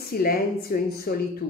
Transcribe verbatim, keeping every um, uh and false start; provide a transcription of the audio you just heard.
Silenzio, in solitudine.